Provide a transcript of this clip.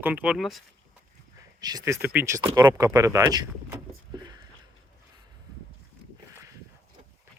Контроль у нас. Шестиступінчаста коробка передач.